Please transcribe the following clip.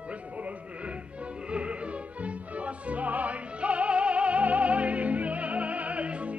Questo realmente assai dai miei.